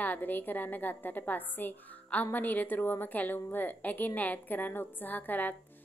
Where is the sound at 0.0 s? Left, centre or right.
Left.